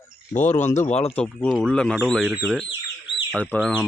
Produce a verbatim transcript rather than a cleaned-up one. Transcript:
போர் வந்து வாழைத்தோப்புக்கு உள்ள நடுவில் இருக்குது. அது இப்போ தான்.